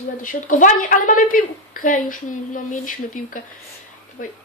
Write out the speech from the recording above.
Złe dośrodkowanie, ale mamy piłkę. Już no, mieliśmy piłkę. Trzeba.